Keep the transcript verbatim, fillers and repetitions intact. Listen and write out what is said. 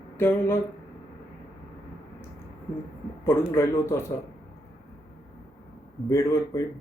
त्यावेळेला पडून राहिलो होतो असा बेडवर. पै.